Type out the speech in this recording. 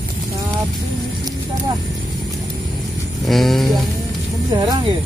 Tapi niki kathah yang memelihara nggih.